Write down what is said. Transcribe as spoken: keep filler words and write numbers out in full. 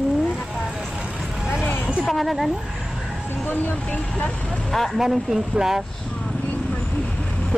Kasi pangalan ano? Syngonium pink flash. Ah, morning pink flash. Pink man.